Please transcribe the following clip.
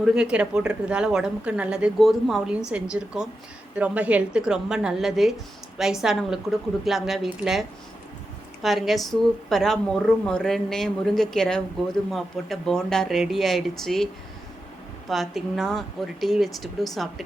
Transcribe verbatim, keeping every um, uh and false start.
முருங்கைக்கீரை போட்டிருக்கிறதால உடம்புக்கு நல்லது. கோதுமை மாவுலேயும் செஞ்சுருக்கோம். இது ரொம்ப ஹெல்த்துக்கு ரொம்ப நல்லது. வயசானவங்களுக்கு கூட கொடுக்கலாங்க வீட்டில். பாருங்கள், சூப்பராக மொறு மொறுன்னு முருங்கைக்கீரை கோதுமை மாவு போட்ட போண்டா ரெடி ஆயிடுச்சு. பார்த்திங்கன்னா ஒரு டீ வச்சுட்டு கூட சாப்பிட்டு.